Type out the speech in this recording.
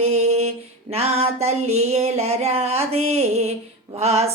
నా తల్లి ఎలరాదే.